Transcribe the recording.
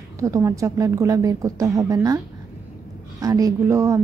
তো তোমার চকলেটগুলো বের করতে হবে না। আর এগুলো আমি।